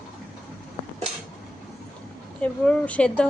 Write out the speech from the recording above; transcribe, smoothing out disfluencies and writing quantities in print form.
এরপর সেদ্ধ।